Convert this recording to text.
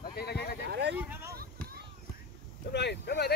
Đúng rồi, đúng rồi.